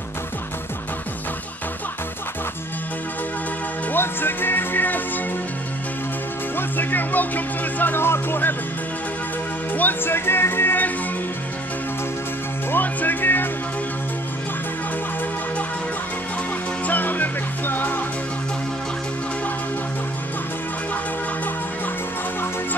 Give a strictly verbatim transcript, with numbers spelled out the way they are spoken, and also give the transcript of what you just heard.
Once again, yes. Once again, welcome to the sound of Hardcore Heaven. Once again, yes. Once again, time to make it fly.